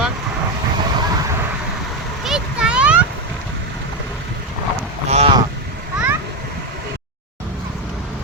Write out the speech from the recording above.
હા.